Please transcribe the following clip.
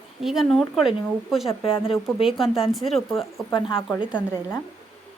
ಈಗ ನೋಡ್ಕೊಳ್ಳಿ ನೀವು ಉಪ್ಪು ಚಪ್ಪೆ ಅಂದರೆ ಉಪ್ಪು ಬೇಕು ಅಂತ ಅನಿಸಿದರೆ ಉಪ್ಪನ್ನು ಹಾಕ್ಕೊಳ್ಳಿ, ತೊಂದರೆ ಇಲ್ಲ.